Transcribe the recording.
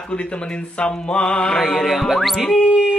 Aku ditemenin sama Raya yang di sini.